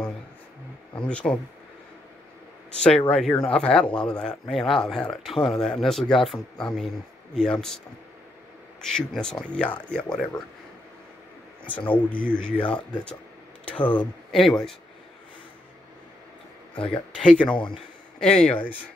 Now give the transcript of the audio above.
I'm just going to say it right here, and I've had a lot of that. Man, I've had a ton of that. And this is a guy from, I mean, yeah, I'm shooting this on a yacht. Yeah, whatever. It's an old used yacht that's a tub. Anyways, I got taken on. Anyways.